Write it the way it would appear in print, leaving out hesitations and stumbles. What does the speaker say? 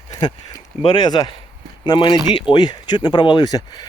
Береза на мене. Ой, чуть не провалився.